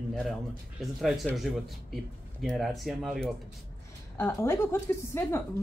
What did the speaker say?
Nerealno. Ja znam, traju ceo život i generacijama, ali opet. Lego kocke su svejedno.